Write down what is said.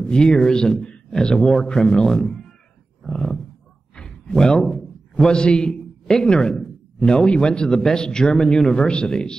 Years and as a war criminal. And well, was he ignorant? No, he went to the best German universities.